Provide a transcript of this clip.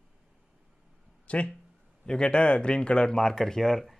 See, you get a green colored marker here.